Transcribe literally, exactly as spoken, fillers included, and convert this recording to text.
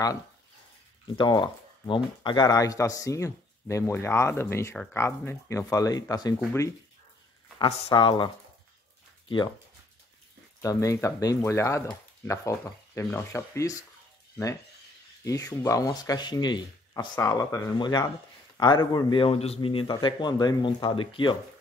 Então, ó, vamos, a garagem tá assim, ó, bem molhada, bem encharcada, né? Como eu falei, tá sem cobrir. A sala aqui, ó, também tá bem molhada, ó. Ainda falta terminar o chapisco, né? E chumbar umas caixinhas aí. A sala tá bem molhada. A área gourmet, onde os meninos tá até com o andaime montado aqui, ó.